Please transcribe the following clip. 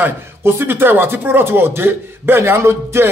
Kò síbi tẹ́ ẹ wà tí product wa ò dé. Bẹ́ẹ̀ ni à ń lo jẹ́.